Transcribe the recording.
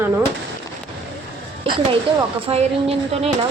ఇక్కడైతే ఒక ఫైర్ ఇంజిన్తోనే ఇలా.